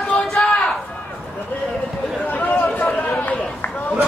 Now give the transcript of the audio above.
Hoca!